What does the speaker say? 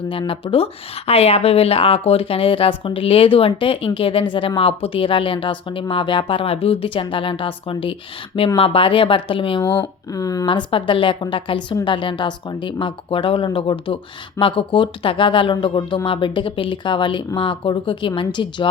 అన్నప్పుడు ఆ 50,000 ఆ కోరిక అనేది రాసుకోండి. లేదు అంటే ఇంకేదైనా సరే మా అప్పు తీరాలి అని రాసుకోండి, మా వ్యాపారం అభివృద్ధి చెందాలని రాసుకోండి, మేము మా భార్యాభర్తలు మేము మనస్పర్ధలు లేకుండా కలిసి ఉండాలి అని రాసుకోండి, మాకు గొడవలు ఉండకూడదు, మాకు కోర్టు తగాదాలు ఉండకూడదు, మా బిడ్డకి పెళ్ళి కావాలి, మా కొడుకుకి మంచి జాబ్.